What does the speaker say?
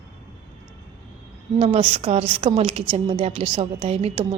नमस्कार, कमल किचनमध्ये आपले स्वागत आहे. मी तुम्हाला.